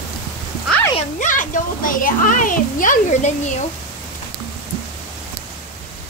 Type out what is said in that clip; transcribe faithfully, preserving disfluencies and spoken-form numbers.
I am not an old lady. I am younger than you.